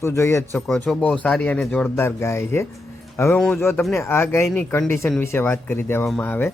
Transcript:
જોઈ જ શકો છો, બહુ સારી અને જોરદાર ગાય છે. હવે હું જો તમને આ ગાયની કન્ડિશન વિશે વાત કરી દેવામાં આવે.